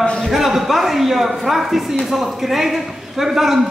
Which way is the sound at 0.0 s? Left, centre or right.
Left.